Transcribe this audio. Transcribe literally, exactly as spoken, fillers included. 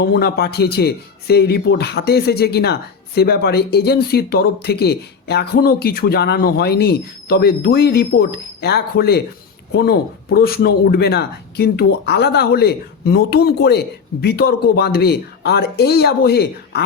নমুনা পাঠিয়েছে, সেই রিপোর্ট হাতে এসেছে কিনা সে ব্যাপারে এজেন্সির তরফ থেকে এখনও কিছু জানানো হয়নি। তবে দুই রিপোর্ট এক হলে কোনো প্রশ্ন উঠবে না, কিন্তু আলাদা হলে নতুন করে বিতর্ক বাঁধবে। আর এই আবহে।